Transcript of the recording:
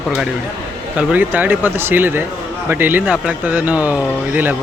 ಗಾಡಿ ನೋಡಿ. ಕಲಬುರಗಿ ಥರ್ಡ್ 20 ಶೀಲ್ ಇದೆ, ಬಟ್ ಎಲ್ಲಿಂದ ಅಪ್ಲೈ ಆಗ್ತದೆ ಅನ್ನೋ ಇದಿಲ್ಲ.